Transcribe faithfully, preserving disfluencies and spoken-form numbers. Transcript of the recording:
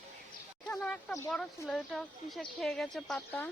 এখানেও একটা বড় ছিল, এটা কিসে খেয়ে গেছে পাতা।